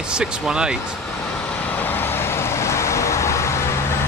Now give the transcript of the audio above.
618.